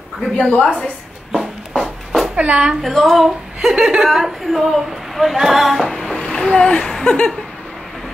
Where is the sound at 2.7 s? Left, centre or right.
Centre.